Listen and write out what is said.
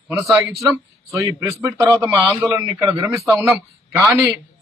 కొనసాగించడం. సో ఈ press meet తర్వాత మా ఆందోళనని ఇక్కడ విరమిస్తా ఉన్నాం. కానీ